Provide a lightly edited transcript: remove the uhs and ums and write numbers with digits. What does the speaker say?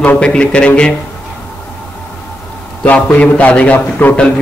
पे क्लिक करेंगे तो आपको ये बता देगा आपकी टोटल।